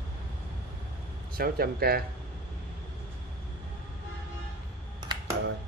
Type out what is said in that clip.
600k. Rồi.